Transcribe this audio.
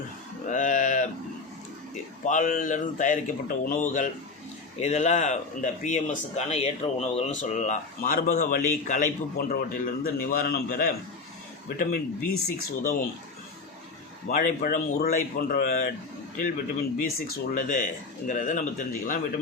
பாலிலிருந்து தயாரிக்கப்பட்ட உணவுகள், இதெல்லாம் இந்த பிஎம்எஸ்க்கான ஏற்ற உணவுகள்னு சொல்லலாம். மார்பக வலி, களைப்பு போன்றவற்றிலிருந்து நிவாரணம் பெற விட்டமின் B6 உதவும். வாழைப்பழம், உருளை போன்றவற்றில் விட்டமின் B6 உள்ளதுங்கிறத நம்ம தெரிஞ்சுக்கலாம். விட்டமின்.